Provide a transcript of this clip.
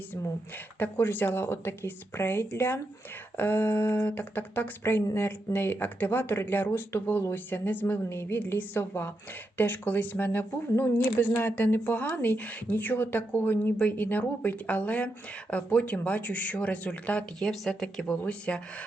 Візьму. Також взяла отакий спрей для спрейний активатор для росту волосся, незмивний від Лісова. Теж колись в мене був, ну, ніби, знаєте, непоганий, нічого такого ніби і не робить, але потім бачу, що результат є, все-таки волосся.